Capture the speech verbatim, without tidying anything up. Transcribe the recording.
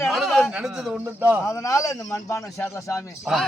நினைச்சது ஒண்ணுதான். அதனால இந்த மண்பானை சேரல சாமி.